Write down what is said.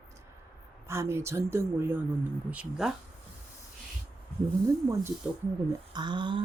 밤에 전등 올려놓는 곳인가? 요거는 뭔지 또 궁금해. 아.